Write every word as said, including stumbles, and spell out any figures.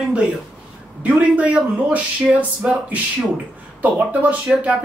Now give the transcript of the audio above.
The year. During the year, no shares were issued. So whatever share capital.